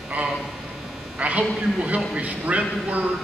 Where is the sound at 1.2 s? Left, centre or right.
Right.